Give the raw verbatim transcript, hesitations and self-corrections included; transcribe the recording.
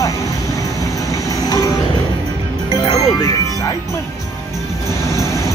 Double the excitement.